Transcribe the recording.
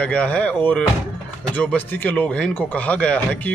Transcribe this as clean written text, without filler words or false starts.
गया है और जो बस्ती के लोग हैं इनको कहा गया है कि।